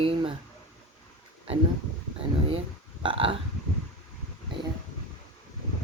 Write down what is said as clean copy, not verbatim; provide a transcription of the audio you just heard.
Ano yan? Paa. Ayan.